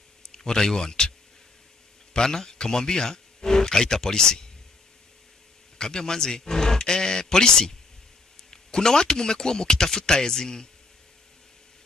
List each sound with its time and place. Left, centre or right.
0.3 s speech: centre
2.1 s speech: centre
5.8 s speech: centre